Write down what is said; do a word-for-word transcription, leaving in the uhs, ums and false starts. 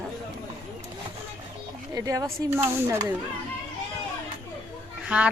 এটি আবার সিমা হুন্না দেব। হাট।